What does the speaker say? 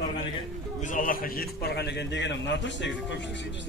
Barǵan eken, ózi Allahqa jetip barǵan eken degen hám nadurıs negizi, kópshilik sóytip.